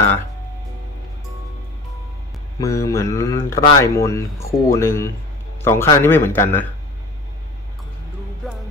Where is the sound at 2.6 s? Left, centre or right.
Centre.